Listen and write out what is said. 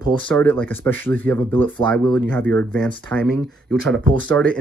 Pull start it, like especially if you have a billet flywheel and you have your advanced timing, you'll try to pull start it.